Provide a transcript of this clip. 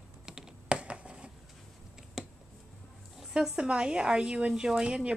So, Samaya, are you enjoying your